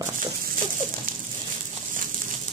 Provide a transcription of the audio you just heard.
Basta.